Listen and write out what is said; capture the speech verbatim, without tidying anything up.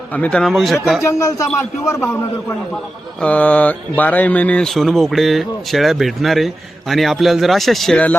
मित्रांनो, बघू शकता. एकच जंगलचा माल, प्युअर भावनगर क्वालिटी. अं, बाराही महिने सोनूभाऊकडे शेळ्या भेटणार आहे आणि आपल्याला जर अशाच शेळ्या.